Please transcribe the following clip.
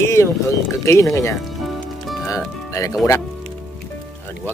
Hơn cả ký nữa cả nhà. Đây là cá bố đất. Hên quá.